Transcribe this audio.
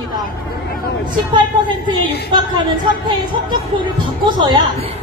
18%에 육박하는 참패의 성적표를 바꿔서야.